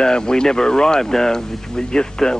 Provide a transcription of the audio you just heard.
We never arrived. We just